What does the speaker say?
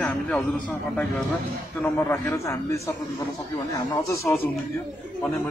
हामीले हजुरहरूसँग कन्ट्याक्ट गरेर त्यो नम्बर राखेर चाहिँ हामीले सर्कुलेट गर्न सक्यौँ भने हामीलाई अझ सहज हुने थियो भन्ने।